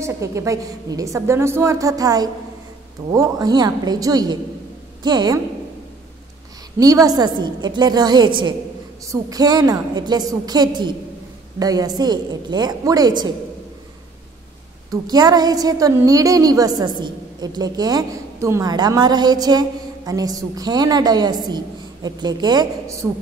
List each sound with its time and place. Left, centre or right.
0.0 s a woman's voice: centre
6.8 s a woman's voice: centre
14.9 s a woman's voice: centre